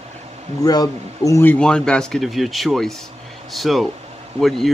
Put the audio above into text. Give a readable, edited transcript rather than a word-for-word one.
Grab only one basket of your choice. So, what